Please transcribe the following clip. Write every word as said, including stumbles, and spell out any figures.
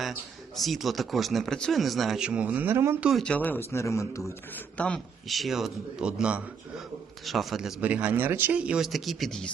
Світло також не працює, не знаю, чому вони не ремонтують, але ось не ремонтують. Там ще од- одна шафа для зберігання речей і ось такий під'їзд.